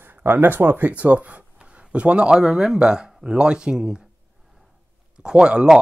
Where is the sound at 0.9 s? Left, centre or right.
Right; by 4.0 s centre.